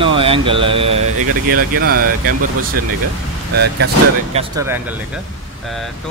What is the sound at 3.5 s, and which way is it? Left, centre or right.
Speech, right.